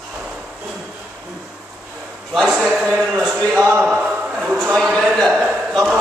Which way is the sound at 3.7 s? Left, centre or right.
Centre.